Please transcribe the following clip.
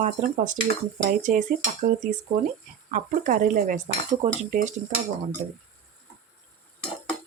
మాత్రం ఫస్ట్ వీటిని ఫ్రై చేసి పక్కకు తీసుకొని అప్పుడు కర్రీలో వేస్తాను. అప్పుడు కొంచెం టేస్ట్ ఇంకా బాగుంటుంది.